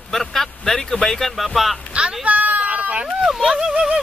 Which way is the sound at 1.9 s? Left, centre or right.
Right.